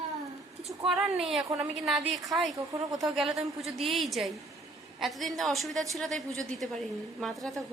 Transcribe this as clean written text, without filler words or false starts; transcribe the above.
কিছু করার নেই এখন, আমি কি না দিয়ে খাই কখনো? কোথাও গেলে তো আমি পুজো দিয়েই যাই। এতদিন তো অসুবিধা ছিল তাই পুজো দিতে পারিনি, মাথাটা তো।